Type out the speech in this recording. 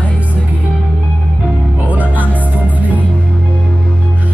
Reise gehen, ohne Angst vorm Fliehen.